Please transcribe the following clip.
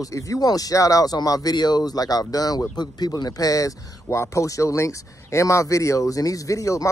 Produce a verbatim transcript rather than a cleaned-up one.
If you want shout outs on my videos like I've done with people in the past, where I post your links in my videos, and these videos, my